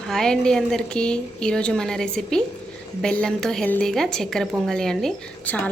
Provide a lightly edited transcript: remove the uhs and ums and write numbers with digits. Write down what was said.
Hi అండి అందరికీ. ఈరోజు మన రెసిపీ బెల్లంతో హెల్తీగా చక్కెర పొంగలి అండి. చాలా